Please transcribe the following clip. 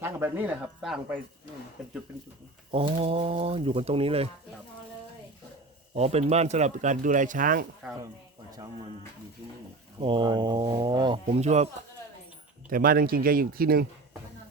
สร้างแบบนี้แหละครับ สร้างไปนี่เป็นจุดเป็นจุด อ๋อ อยู่กันตรงนี้เลย อ๋อ เป็นบ้านสำหรับการดูแลช้าง ครับ ช้างมันอยู่ที่นี่ อ๋อ ผมเชื่อว่าแต่บ้านจริงๆแกอยู่ที่หนึ่ง